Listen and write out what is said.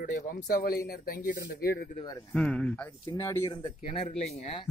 வம்சாவளியினர் தங்கிட்டு இருந்த வீடு இருக்குது பாருங்க, அதுக்கு பின்னாடி இருந்த கிணறுலைங்க.